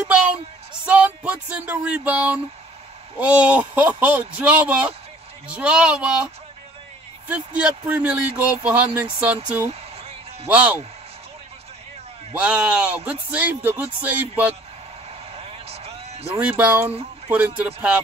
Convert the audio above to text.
Rebound. Son puts in the rebound. Oh, drama. Drama. 50th Premier League goal for Heung-min Son too. Wow. Wow. Good save though. Good save, but the rebound put into the path.